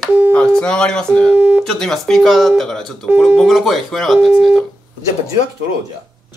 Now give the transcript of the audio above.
あ、つながりますね。ちょっと今スピーカーだったから、ちょっとこれ僕の声が聞こえなかったですね、多分。じゃあやっぱ受話器取ろう、じゃあ。